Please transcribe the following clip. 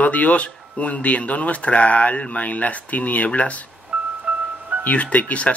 A Dios, hundiendo nuestra alma en las tinieblas. Y usted quizás